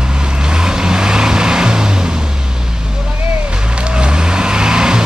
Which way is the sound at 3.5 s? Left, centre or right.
Right.